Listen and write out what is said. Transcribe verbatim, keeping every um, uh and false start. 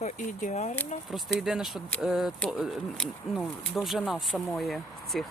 Ідеально. Просто єдине, що е, то, е, ну, довжина самої цих.